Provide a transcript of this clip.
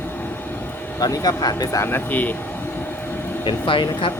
ตอนนี้ก็ผ่านไป 3 นาที เห็นไฟนะครับ